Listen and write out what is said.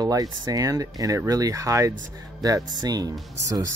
Light sand, and it really hides that seam. So